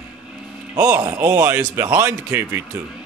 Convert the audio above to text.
Oh, OI is behind KV2.